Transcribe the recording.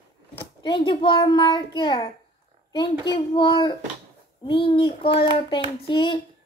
24 marker, 24 mini color pencil.